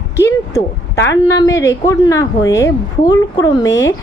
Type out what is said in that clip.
কিন্তু তার নামে রেকর্ড না হয়ে ভুলক্রমে।